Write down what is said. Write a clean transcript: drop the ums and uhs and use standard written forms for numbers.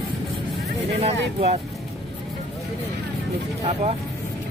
Ini nanti buat apa?